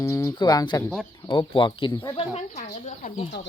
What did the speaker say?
คือวางซั่น โอ้ ปวกกิน ไปเบิ่งทางข้างกันด้วย คันบ่เข้าไ